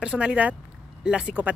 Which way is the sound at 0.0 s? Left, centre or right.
Centre.